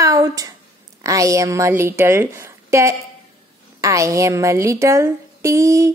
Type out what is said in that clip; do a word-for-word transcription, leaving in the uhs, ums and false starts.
Out. I am a little I am a little tea.